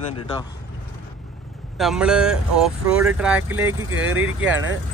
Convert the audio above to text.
കേട്ടോ. നമ്മള് off road ട്രാക്കിലേക്ക് കയറിയിരിക്കുകയാണ്.